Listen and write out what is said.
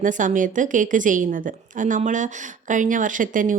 സമയത്ത് കേക്ക് ചെയ്യുന്നത്. അത് നമ്മൾ കഴിഞ്ഞ വർഷത്തെ ന്യൂ